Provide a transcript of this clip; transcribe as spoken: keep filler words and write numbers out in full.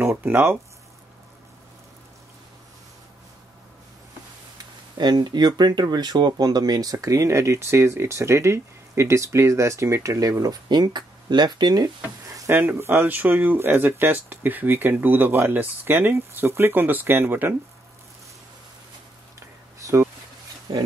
Not now. And your printer will show up on the main screen and it says it's ready. It displays the estimated level of ink left in it. And I'll show you as a test if we can do the wireless scanning. So click on the scan button. So and